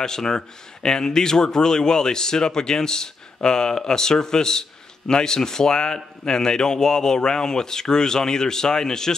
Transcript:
Fastener, and these work really well. They sit up against a surface nice and flat, and they don't wobble around with screws on either side, and it's just